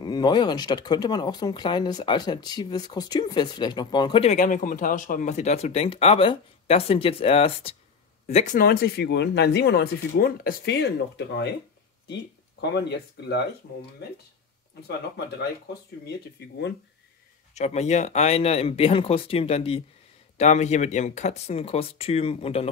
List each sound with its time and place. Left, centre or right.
0.0 s speech: centre; by 13.4 s left
16.1 s speech: left
17.6 s speech: left